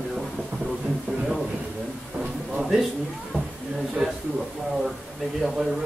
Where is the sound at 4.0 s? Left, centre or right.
Centre.